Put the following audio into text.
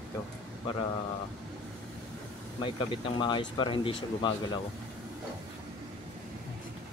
Ito, para maikabit ng maayos para hindi siya gumagalaw.